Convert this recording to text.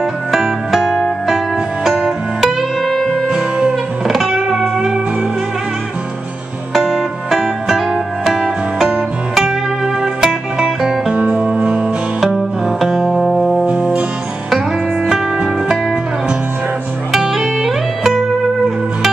(no speech)